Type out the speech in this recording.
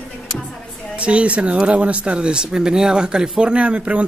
Sí, senadora, buenas tardes. Bienvenida a Baja California. Mi pregunta.